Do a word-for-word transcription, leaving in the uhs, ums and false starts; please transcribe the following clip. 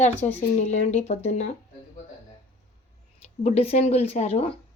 చేసింది లేండి పొద్దున్న. బుడ్డు సేను గులిసారు.